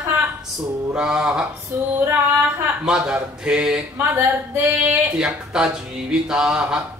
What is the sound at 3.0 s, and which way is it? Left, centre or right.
Speech, centre.